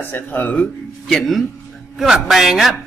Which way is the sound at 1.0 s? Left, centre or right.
Centre.